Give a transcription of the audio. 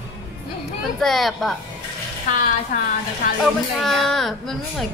มันเจ็บอ่ะ ชาชาจะชา เออมันชา มันไม่เหมือน